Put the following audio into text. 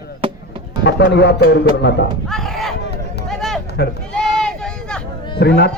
आपण या तयारी करून आता. श्रीनाथ.